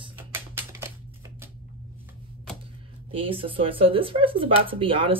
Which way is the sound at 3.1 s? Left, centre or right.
Centre.